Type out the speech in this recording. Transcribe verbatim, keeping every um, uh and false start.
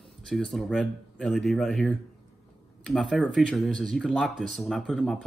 See this little red L E D right here? My favorite feature of this is you can lock this. So when I put it in my pocket,